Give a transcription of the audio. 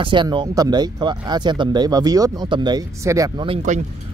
Accent nó cũng tầm đấy các bạn, Accent tầm đấy và Vios nó cũng tầm đấy. Xe đẹp nó loanh quanh.